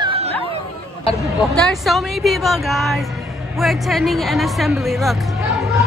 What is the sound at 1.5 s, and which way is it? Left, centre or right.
Speech, centre.